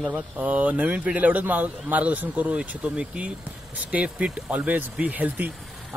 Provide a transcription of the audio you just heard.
नवीन पिढीला एवढंच मार्गदर्शन करू इच्छितो मी की stay fit, always be healthy.